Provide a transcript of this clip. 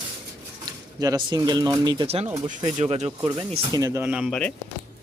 যারা সিঙ্গেল নর নিতে চান অবশ্যই যোগাযোগ করবেন স্ক্রিনে দেওয়া নাম্বারে।